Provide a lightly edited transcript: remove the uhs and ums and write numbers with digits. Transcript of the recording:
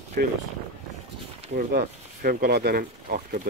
Plus burada fövqəladənin aktıdır.